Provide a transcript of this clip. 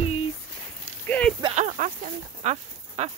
Good. Off, Sammy. Off, off.